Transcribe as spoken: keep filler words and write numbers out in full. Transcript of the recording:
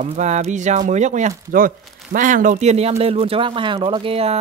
Và video mới nhất nha. Rồi, mã hàng đầu tiên thì em lên luôn cho bác mã hàng đó là cái.